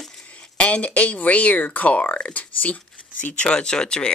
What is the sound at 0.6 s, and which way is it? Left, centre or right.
Speech, left.